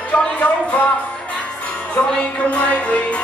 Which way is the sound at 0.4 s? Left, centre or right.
Left.